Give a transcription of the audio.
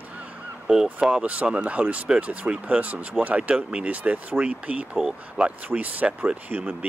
Or Father, Son and the Holy Spirit are three persons. What I don't mean is they're three people, like three separate human beings.